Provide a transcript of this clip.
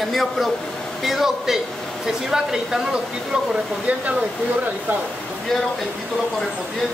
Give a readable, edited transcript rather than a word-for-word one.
El mío propio, pido a usted se sirva acreditando los títulos correspondientes a los estudios realizados. Quiero el título correspondiente.